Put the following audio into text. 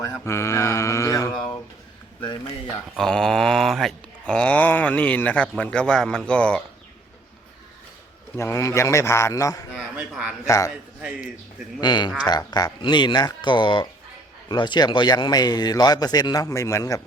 ครับ อืม มันเบี้ยวเราเลยไม่อยาก อ๋อให้อ๋อนี่นะครับ เหมือนกับว่ามันก็ ยังไม่ผ่านเนาะ ไม่ผ่าน ครับ ก็ให้ถึงมือ อืม ลูกค้า ครับครับนี่นะก็รอยเชื่อมก็ยังไม่100%เนาะไม่เหมือนกับ